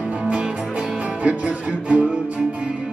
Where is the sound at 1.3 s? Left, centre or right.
Right.